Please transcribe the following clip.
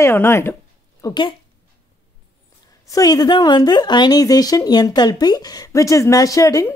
ஆகிடும். Okay, so இதுதான் வந்து ionization enthalpy which is measured in